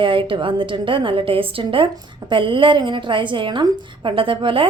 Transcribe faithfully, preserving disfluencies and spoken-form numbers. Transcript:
ആയിട്ട് വന്നിട്ടുണ്ട്. നല്ല ടേസ്റ്റ് ഉണ്ട്. അപ്പോൾ എല്ലാവരും ഇങ്ങനെ ട്രൈ ചെയ്യണം. പണ്ടത്തെ പോലെ.